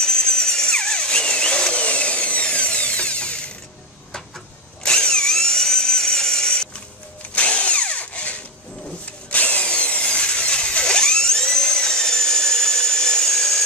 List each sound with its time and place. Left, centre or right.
0.0 s tools: centre
4.8 s drill: centre